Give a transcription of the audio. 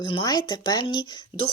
Ви маєте певні